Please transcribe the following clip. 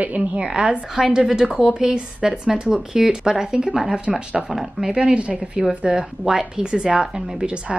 it in here as kind of a decor piece that it's meant to look cute, but I think it might have too much stuff on it. Maybe I need to take a few of the white pieces out and maybe just have